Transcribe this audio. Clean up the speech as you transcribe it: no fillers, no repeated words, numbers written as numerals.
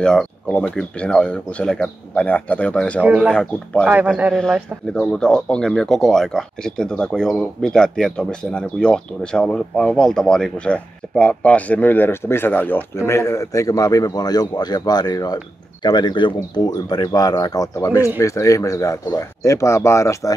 Ja kolmekymppisenä on joku selkä väjähtää tai jotain, niin se on ollut ihan goodbye. Aivan erilaista. Niitä on ollut ongelmia koko aika. Ja sitten kun ei ollut mitään tietoa, mistä enää niin johtuu, niin se on ollut aivan valtavaa niin se pääsi se myllerrystä, mistä tämä johtuu. Ja teinkö mä viime vuonna jonkun asian väärin vai kävelinkö jonkun puun ympäri väärää kautta vai mistä ihmeestä tämä tulee. Epämääräistä.